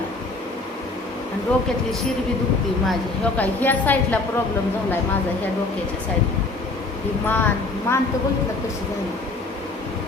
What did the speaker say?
आणि डोक्यातली शिरबी दुखती माझी. हो का, ह्या साईडला प्रॉब्लेम झालाय माझा, ह्या डोक्याच्या साईडला. ही मान मान तर बघितलं कशी झाली.